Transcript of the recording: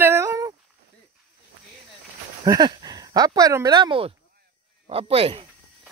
Ah, pues, nos miramos. Ah, pues.